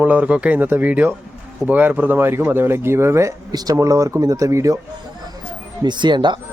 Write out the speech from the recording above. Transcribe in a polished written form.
ഉള്ളവർക്കൊക്കെ ഇന്നത്തെ വീഡിയോ ഉപകാരപ്രദമായിരിക്കും. അതേപോലെ give away ഇഷ്ടമുള്ളവർക്കും ഇന്നത്തെ വീഡിയോ മിസ് ചെയ്യണ്ട.